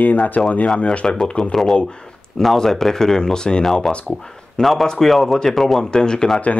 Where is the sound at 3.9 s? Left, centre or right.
Centre.